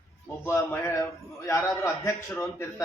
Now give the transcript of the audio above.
ಒಬ್ಬ ಯಾರಾದರೂ ಅಧ್ಯಕ್ಷರು ಅಂತ ಇರ್ತಾರೆ.